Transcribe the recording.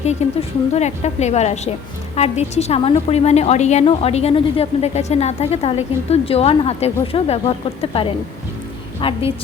কিন্তু সুন্দর একটা ফ্লেভার আসে। আর দিচ্ছি সামান্য পরিমাণে অরিগ্যানো। অরিগ্যানো যদি আপনাদের কাছে না থাকে তাহলে কিন্তু জোয়ান হাতে ঘষেও ব্যবহার করতে পারেন। আর দিচ্ছি।